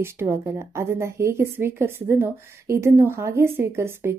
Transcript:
ಇಷ್ಟವಾಗಲ್ಲ. ಅದನ್ನು ಹೇಗೆ ಸ್ವೀಕರಿಸಿದನೋ ಇದನ್ನು ಹಾಗೇ ಸ್ವೀಕರಿಸಬೇಕು.